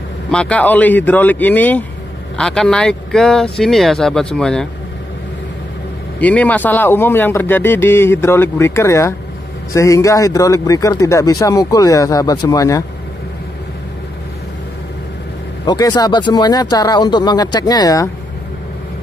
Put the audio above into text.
Maka oli hidrolik ini akan naik ke sini ya sahabat semuanya. Ini masalah umum yang terjadi di hydraulic breaker ya, sehingga hydraulic breaker tidak bisa mukul ya sahabat semuanya. Oke sahabat semuanya, cara untuk mengeceknya ya.